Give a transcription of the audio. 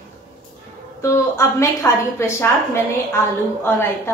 तो अब मैं खा रही हूँ प्रसाद। मैंने आलू और रायता।